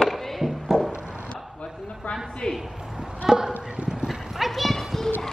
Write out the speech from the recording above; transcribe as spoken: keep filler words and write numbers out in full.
What's in the front seat? Um, I can't see that.